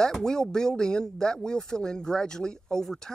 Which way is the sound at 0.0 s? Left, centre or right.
Centre.